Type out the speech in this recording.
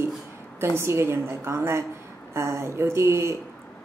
近視嘅人嚟講咧，有啲。